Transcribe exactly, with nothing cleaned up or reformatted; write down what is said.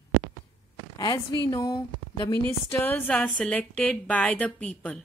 As we know, the ministers are selected by the people.